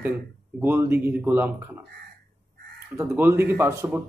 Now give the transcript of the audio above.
গোলদিঘির গোলামখানা, অর্থাৎ গোলদিঘি পার্শ্ববর্তী।